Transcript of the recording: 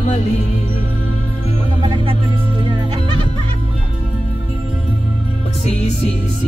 Mali. Mga balagtad to kuya. Pagsisisi.